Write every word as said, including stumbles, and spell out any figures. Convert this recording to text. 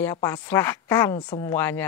Pasrahkan semuanya.